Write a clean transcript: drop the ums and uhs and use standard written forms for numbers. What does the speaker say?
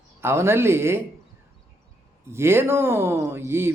ಅವನಲ್ಲಿ ಏನು ಈ.